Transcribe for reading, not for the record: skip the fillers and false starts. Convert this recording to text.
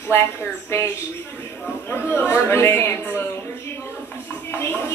Black or beige. Or blue. Or blue navy pants. Blue.